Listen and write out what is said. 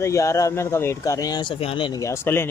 यार अहमद का वेट कर रहे हैं, सफियान लेने गया, उसको लेने।